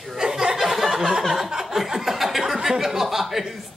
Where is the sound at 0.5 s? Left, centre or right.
Centre.